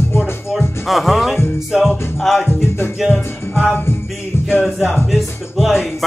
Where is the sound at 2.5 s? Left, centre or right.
Left.